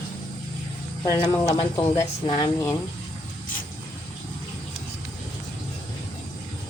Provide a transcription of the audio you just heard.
Wala namang laman tong gas namin.